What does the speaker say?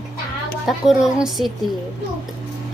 Tacurong City.